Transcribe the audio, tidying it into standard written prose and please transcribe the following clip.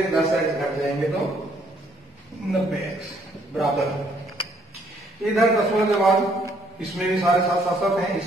10x घट जाएंगे तो 90x बराबर। इधर दशमलव के बाद इसमें भी सारे साथ साथ साथ हैं।